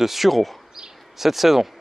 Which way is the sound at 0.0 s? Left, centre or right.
Centre.